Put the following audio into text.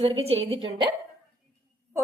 ഇവർക്ക് ചെയ്തിട്ടുണ്ട്.